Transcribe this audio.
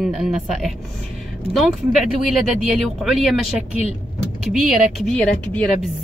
النصائح. Donc من بعد الولادة ديالي وقعوا لي مشاكل كبيرة كبيرة كبيرة بزاف.